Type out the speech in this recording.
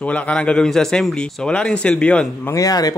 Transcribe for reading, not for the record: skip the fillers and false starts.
So wala ka nang gagawin sa assembly. So wala rin silbi yun. Mangyayari,